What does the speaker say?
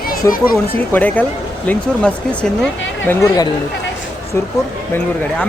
ಸುರ್ಪುರ್, ಹುಣಸಗಿ, ಕೊಡೇಕಲ್, ಲಿಂಗಸೂರು, ಮಸ್ಕಿ, ಸಿನ್ನೂರು, ಬೆಂಗಳೂರು ಗಾಡಿ ನೋಡಿ. ಸುರ್ಪುರ್, ಬೆಂಗಳೂರು ಗಾಡಿ. ಆಮೇಲೆ.